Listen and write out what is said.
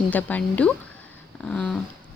చింతపండు.